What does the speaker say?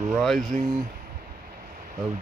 Rising of